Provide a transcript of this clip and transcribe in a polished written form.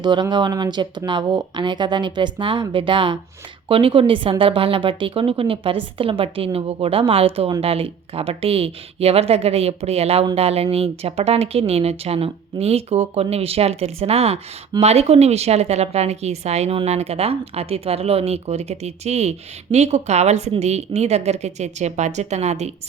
దూరంగా ఉండమని చెప్తున్నావు అనే కదా నీ ప్రశ్న. బిడ్డ, కొన్ని కొన్ని సందర్భాలను బట్టి, కొన్ని కొన్ని పరిస్థితులను బట్టి నువ్వు కూడా మారుతూ ఉండాలి. కాబట్టి ఎవరి దగ్గర ఎప్పుడు ఎలా ఉండాలని చెప్పడానికి నేను వచ్చాను. నీకు కొన్ని విషయాలు తెలిసినా మరికొన్ని విషయాలు తెలపడానికి ఈ సాయిని ఉన్నాను కదా. అతి త్వరలో నీ కోరిక తీర్చి నీకు కావాల్సింది నీ దగ్గరికి చేర్చే బాధ్యత నాది.